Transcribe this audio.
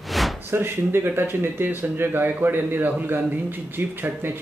Sir, Shinde गटाचे नेते संजय गायकवाड यांनी राहुल गांधींची जीभ छाटण्याची.